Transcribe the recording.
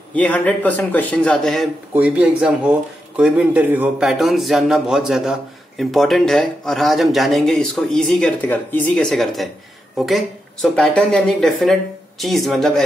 ये 100% क्वेश्चंस आते हैं, कोई भी एग्जाम हो, कोई भी इंटरव्यू हो, पैटर्न्स जानना बहुत ज़्यादा इंपॉर्टेंट है और आज हम जानेंगे इसको ईजी कैसे करते हैं। ओके, सो पैटर्न यानी एक डेफिनेट चीज, मतलब।